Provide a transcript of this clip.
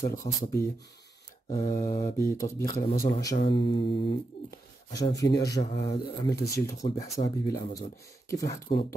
الخاصة بتطبيق الأمازون عشان فيني أرجع أعمل تسجيل دخول بحسابي بالأمازون. كيف رح تكون؟